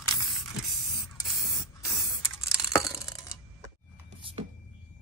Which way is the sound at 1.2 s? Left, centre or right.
Centre.